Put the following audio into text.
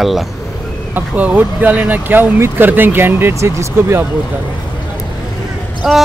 अल्लाह। आप वोट डालें ना, क्या उम्मीद करते हैं कैंडिडेट से जिसको भी आप वोट डालें?